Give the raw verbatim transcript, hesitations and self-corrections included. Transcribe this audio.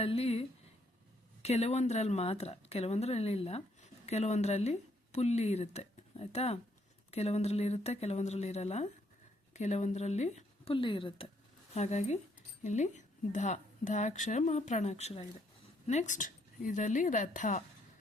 ಅಲ್ಲಿ ಕೆಲವೊಂದರಲ್ಲಿ ಮಾತ್ರ, ಕೆಲವೊಂದರಲ್ಲಿ ಇಲ್ಲ, ಕೆಲವೊಂದರಲ್ಲಿ ಪುಲ್ಲಿ ಇರುತ್ತೆ, ಆಯಿತಾ? ಕೆಲವೊಂದರಲ್ಲಿ ಇರುತ್ತೆ, ಕೆಲವೊಂದರಲ್ಲಿ ಇರಲ್ಲ, ಕೆಲವೊಂದರಲ್ಲಿ ಪುಲ್ಲಿ ಇರುತ್ತೆ. ಹಾಗಾಗಿ ಇಲ್ಲಿ ಧ ಧ ಅಕ್ಷರ ಮಹಾಪ್ರಾಣಾಕ್ಷರ ಇದೆ. ನೆಕ್ಸ್ಟ್ ಇದರಲ್ಲಿ ರಥ.